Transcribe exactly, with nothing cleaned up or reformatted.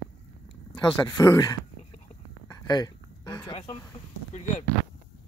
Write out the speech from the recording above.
How's that food? Hey. Want to try some? Pretty good.